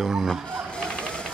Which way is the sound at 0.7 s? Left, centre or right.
Centre.